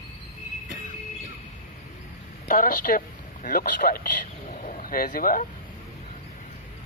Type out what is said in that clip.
Third step, look straight. Raise your.